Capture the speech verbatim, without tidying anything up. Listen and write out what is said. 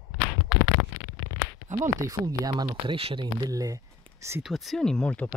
A volte i funghi amano crescere in delle situazioni molto